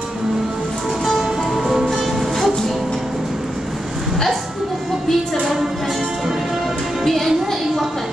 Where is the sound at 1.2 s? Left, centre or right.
Centre.